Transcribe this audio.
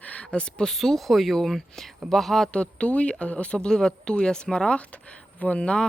З посухою багато туй, особливо туя смарагд, вона